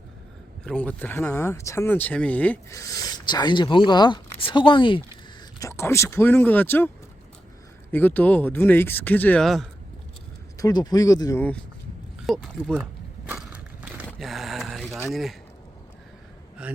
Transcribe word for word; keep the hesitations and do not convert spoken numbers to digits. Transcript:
이런 것들 하나 찾는 재미. 자, 이제 뭔가 서광이 조금씩 보이는 것 같죠? 이것도 눈에 익숙해져야 돌도 보이거든요. 어, 이거 뭐야? 야, 이거 아니네.